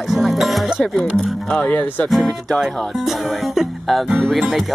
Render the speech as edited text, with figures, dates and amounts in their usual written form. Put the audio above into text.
Like doing a tribute. Oh yeah, this is our tribute to Die Hard, by the way. We're going to make it.